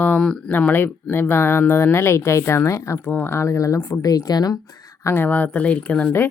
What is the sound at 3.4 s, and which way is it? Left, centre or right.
Speech, left.